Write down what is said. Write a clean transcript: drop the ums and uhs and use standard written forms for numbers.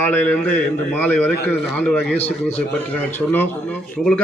காலையிலேருந்து இன்று மாலை வரைக்கும் ஆண்டவராக இயேசு கிறிஸ்துவை பற்றி நாங்கள் சொன்னோம். உங்களுக்கு.